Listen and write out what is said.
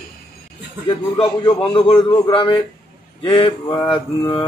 যে দুর্গাপুজো বন্ধ করে দেবো গ্রামের, যে।